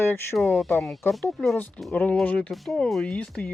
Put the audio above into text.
Якщо там картоплю розложити, то їсти їх.